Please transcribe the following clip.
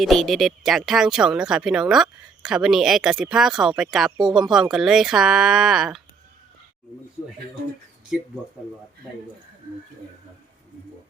ดีๆเด็ดๆจากทางช่องนะคะ พี่น้องเนาะค่ะวันนี้แอดกับสิพาเขาไปกราบปู่พร้อมๆกันเลยค่ะ มันช่วยเราคิดบวกตลอดได้เลย ไม่ช่วยครับบวก